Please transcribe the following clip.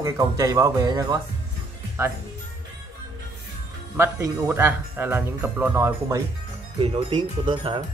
Cái cầu chì bảo vệ nha các bác. Đây, Made in USA, đây là những cặp loa nồi của Mỹ vì nổi tiếng của tên hãng.